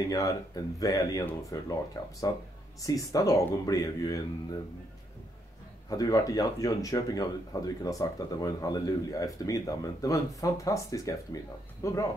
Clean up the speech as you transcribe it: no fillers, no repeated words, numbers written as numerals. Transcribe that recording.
En väl genomförd lagkamp. Så att sista dagen blev ju en... Hade vi varit i Jönköping hade vi kunnat sagt att det var en halleluja eftermiddag. Men det var en fantastisk eftermiddag. Det var bra.